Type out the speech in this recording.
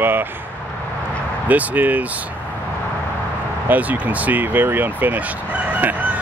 This is, as you can see, very unfinished.